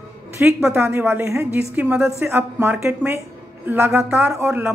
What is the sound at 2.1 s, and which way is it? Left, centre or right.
A woman's voice, right.